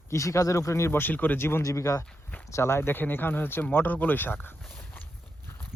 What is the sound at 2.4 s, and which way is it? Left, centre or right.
Speech, left.